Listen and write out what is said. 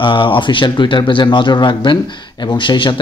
Official Twitter পেজে নজর রাখবেন এবং সেই সাথে।